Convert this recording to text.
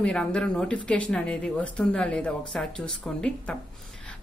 మీరు అందరూ నోటిఫికేషన్ అనేది వస్తుందా లేదా ఒకసారి చూసుకోండి.